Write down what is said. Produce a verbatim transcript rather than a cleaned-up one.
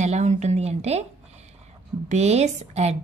ఎలా ఉంటుంది అంటే బేస్.